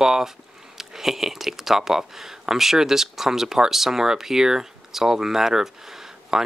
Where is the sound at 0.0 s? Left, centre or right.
Centre.